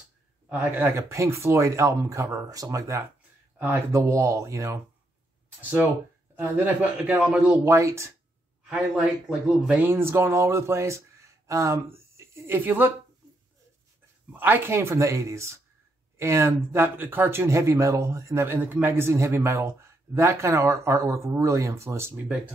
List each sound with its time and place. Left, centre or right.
0.5 s speech: right
5.6 s a man's voice: right
7.6 s speech: right
9.7 s speech: right
14.3 s speech: right